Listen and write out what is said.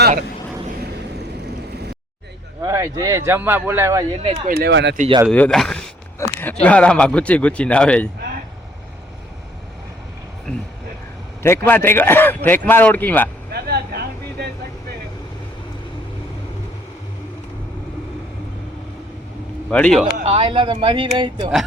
ઓય, જે જમવા બોલાવ્યા એને જ કોઈ લેવા નથી જાતું. જોતા ગારામાં ગુચી ગુચીને આવે છે. ઠેકમાં ઠેકમાં ઠેકમાં રોડકીમાં. ભળ્યો. આયલા તો મરી રહી તો.